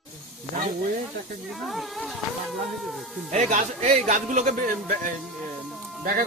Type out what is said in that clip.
এই গাছগুলোকে।